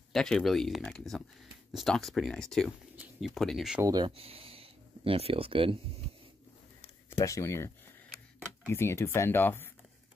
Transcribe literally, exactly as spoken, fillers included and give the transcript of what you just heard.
It's actually a really easy mechanism. The stock's pretty nice too. You put it in your shoulder, and it feels good. Especially when you're using it to fend off.